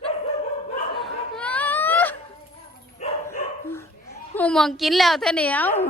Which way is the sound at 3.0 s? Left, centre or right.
Left.